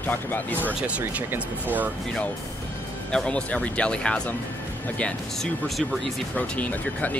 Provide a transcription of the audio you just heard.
Talked about these rotisserie chickens before, you know, almost every deli has them. Again, super, super easy protein. If you're cutting